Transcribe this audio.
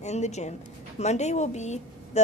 In the gym. Monday will be the